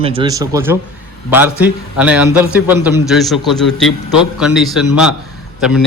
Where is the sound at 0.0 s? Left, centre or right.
Centre.